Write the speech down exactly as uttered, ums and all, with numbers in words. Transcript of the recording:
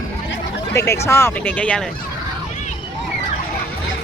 เด็กๆชอบเด็กๆเยอะแยะเลย